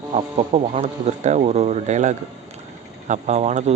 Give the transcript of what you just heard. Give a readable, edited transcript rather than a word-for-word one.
அப்பப்போ வானதூதர்கிட்ட ஒரு ஒரு டைலாக். அப்பா வானதூதர்.